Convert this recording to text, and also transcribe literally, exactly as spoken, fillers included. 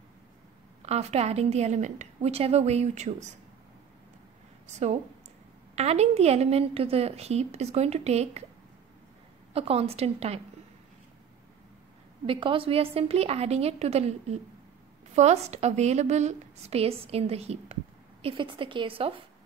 after adding the element, whichever way you choose. So adding the element to the heap is going to take a constant time because we are simply adding it to the first available space in the heap, if it's the case of